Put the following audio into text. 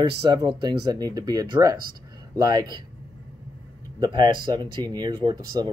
There's several things that need to be addressed, like the past 17 years worth of civil